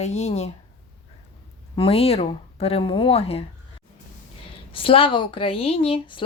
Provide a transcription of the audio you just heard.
Україні миру, перемоги. Слава Україні!